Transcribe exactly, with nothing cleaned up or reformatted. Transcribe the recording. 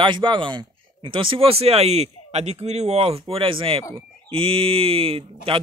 Balão. Então se você aí adquiriu ovos, por exemplo, e tá